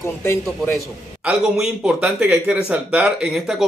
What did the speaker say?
Contento por eso. Algo muy importante que hay que resaltar en esta